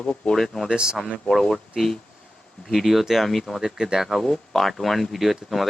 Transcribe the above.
করে তোমাদের সামনে পরবর্তী ভিডিওতে আমি তোমাদেরকে দেখাবো। পার্ট 1 ভিডিওতে তোমাদের।